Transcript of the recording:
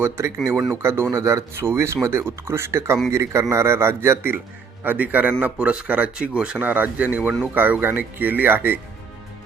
सार्वत्रिक निवडणुका 2024मध्ये उत्कृष्ट कामगिरी करणाऱ्या राज्यातील अधिकाऱ्यांना पुरस्काराची घोषणा राज्य निवडणूक आयोगाने केली आहे.